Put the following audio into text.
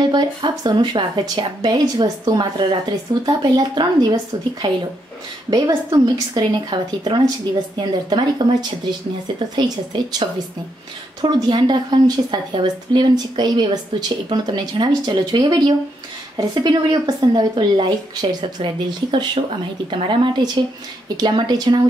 પર આપ સૌનું સ્વાગત છે. આ બે જ વસ્તુ માત્ર રાત્રે સૂતા પહેલાં 3 દિવસ સુધી ખાઈ લો. બે વસ્તુ મિક્સ કરીને ખાવાથી 3 જ દિવસની અંદર તમારી કમર 36ની હશે તો થઈ જશે 26ની. થોડું ધ્યાન રાખવાનું છે, સાથે આ વસ્તુ લેવાની છે. કઈ બે વસ્તુ છે એ પણ હું તમને જણાવીશ. ચલો જોઈએ વિડીયો. રેસિપીનો વિડીયો પસંદ આવે તો like, share, subscribe દિલથી કરશો. આ માહિતી તમારા માટે છે એટલા માટે જણાવું.